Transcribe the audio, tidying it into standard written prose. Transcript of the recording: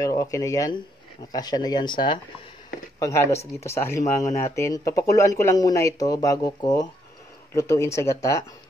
Pero okay na yan. Kasya na yan sa panghalos dito sa alimango natin. Papakuluan ko lang muna ito bago ko lutuin sa gata.